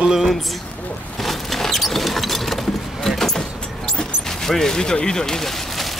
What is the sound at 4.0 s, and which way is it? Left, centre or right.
Speech, centre.